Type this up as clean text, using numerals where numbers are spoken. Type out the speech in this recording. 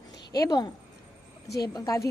এবং যে গাভী।